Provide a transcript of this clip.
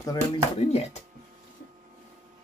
The rail been put in yet.